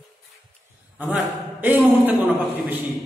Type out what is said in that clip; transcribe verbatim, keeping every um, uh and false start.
আমার এই মুহূর্তে কোনো প্রতিবেশী।